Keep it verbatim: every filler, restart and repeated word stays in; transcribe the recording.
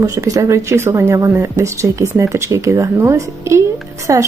Тому що після причісування вони десь ще якісь ниточки, які загнулись, і все.